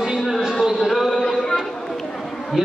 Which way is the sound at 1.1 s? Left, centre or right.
Centre.